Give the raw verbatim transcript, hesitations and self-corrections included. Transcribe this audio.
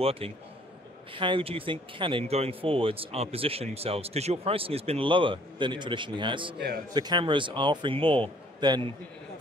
Working. How do you think Canon going forwards are positioning themselves? Because your pricing has been lower than it traditionally has. Yeah. The cameras are offering more than